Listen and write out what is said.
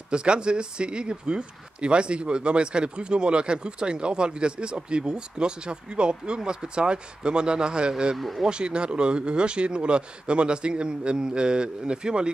Das Ganze ist CE geprüft. Ich weiß nicht, wenn man jetzt keine Prüfnummer oder kein Prüfzeichen drauf hat, wie das ist, ob die Berufsgenossenschaft überhaupt irgendwas bezahlt, wenn man da nachher Ohrschäden hat oder Hörschäden oder wenn man das Ding in der Firma liegen